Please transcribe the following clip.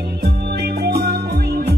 Tôi qua.